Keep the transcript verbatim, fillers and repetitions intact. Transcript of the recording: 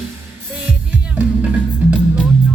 ปีที่ยัง รถเนาะ